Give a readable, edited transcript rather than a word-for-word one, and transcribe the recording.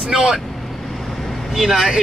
Not, you know,